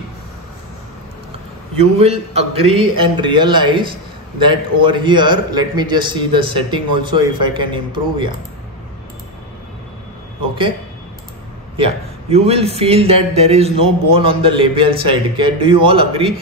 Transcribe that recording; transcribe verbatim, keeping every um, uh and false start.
You will agree and realize that over here, let me just see the setting also if I can improve. Yeah. Okay. Yeah, you will feel that there is no bone on the labial side. Okay, do you all agree?